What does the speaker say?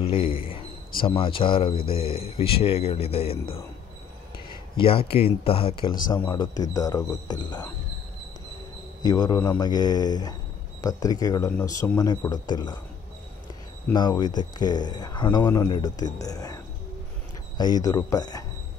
ಸಮಾಚಾರವಿದೆ, ವಿಷಯಗಳಿದೆ ಎಂದು. ಯಾಕೆ ಇಂತಹ ಕೆಲಸ ಮಾಡುತ್ತಿದ್ದಾರೋ ಗೊತ್ತಿಲ್ಲ. ಇವರು ನಮಗೆ ಪತ್ರಿಕೆಗಳನ್ನು ಸುಮ್ಮನೆ ಕೊಡುತ್ತಿಲ್ಲ, ನಾವು ಇದಕ್ಕೆ ಹಣವನ್ನು ನೀಡುತ್ತಿದ್ದೇವೆ, 5 ರೂಪಾಯಿ.